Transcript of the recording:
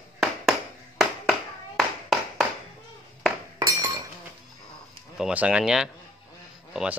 Nah, pemasangannya.